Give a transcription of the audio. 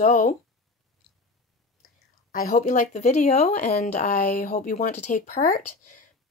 So I hope you like the video and I hope you want to take part.